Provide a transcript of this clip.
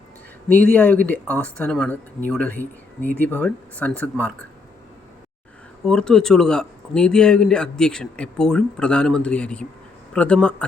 നീതി ആയോഗിന്റെ ആസ്ഥാനമാണ് ന്യൂഡൽഹി, നീതി ഭവൻ, സൻസദ് മാർഗ്. ഓർത്തു വെച്ചോളുക, നീതി ആയോഗിന്റെ അധ്യക്ഷൻ എപ്പോഴും പ്രധാനമന്ത്രിയായിരിക്കും. പ്രഥമ.